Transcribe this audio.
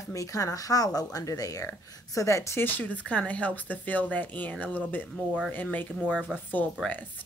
Me kind of hollow under there. So that tissue just kind of helps to fill that in a little bit more and make it more of a full breast.